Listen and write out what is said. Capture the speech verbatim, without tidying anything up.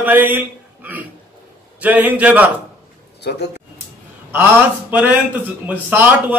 येईल. जय हिंद, जय भारत. स्वतंत्र आजपर्यंत म्हणजे साठ.